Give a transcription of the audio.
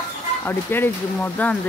அப்படி தேடிட்டு இருக்கும்போது தான் அந்த